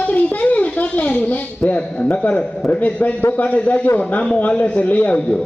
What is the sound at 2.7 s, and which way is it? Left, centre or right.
Child singing, left.